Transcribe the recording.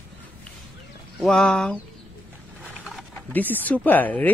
Wow, this is super.